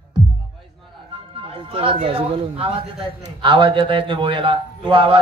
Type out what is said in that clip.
आवाज देता येत नाही. आवाज देता येत नाही भाऊ याला. तू आवाज.